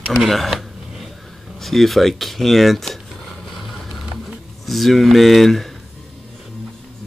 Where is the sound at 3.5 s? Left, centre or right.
Centre.